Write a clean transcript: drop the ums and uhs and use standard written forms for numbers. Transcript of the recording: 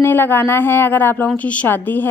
लगाना है अगर आप लोगों की शादी है।